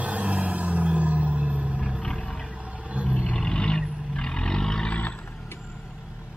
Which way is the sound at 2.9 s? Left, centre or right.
Right.